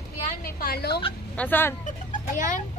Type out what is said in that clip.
Yan, may palong. Asan? Ayan.